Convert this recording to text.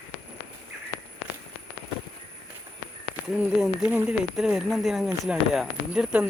ഇതെന്ത് എന്തിനാ എന്റെ വെയിത്തിൽ വരുന്ന എന്തിനാ മനസ്സിലാവില്ല. എന്റെ അടുത്ത്.